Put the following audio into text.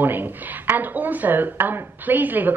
Morning. And also, please leave a